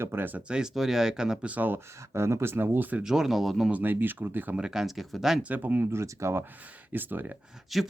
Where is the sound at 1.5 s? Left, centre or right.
Right.